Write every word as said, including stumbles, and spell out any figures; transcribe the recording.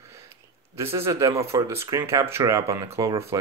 This is a demo for the screen capture app on the Cloverflex.